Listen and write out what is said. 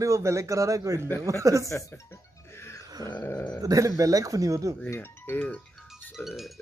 বেলেগ কথা এটা কৈ দিলে, বেলেগ শুনিবতো। এই।